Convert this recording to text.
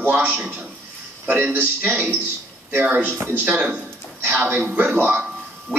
Washington. But in the states, there's, instead of having gridlock, we